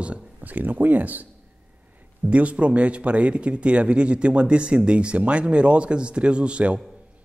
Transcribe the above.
Mas que ele não conhece. Deus promete para ele que ele haveria de ter uma descendência mais numerosa que as estrelas do céu.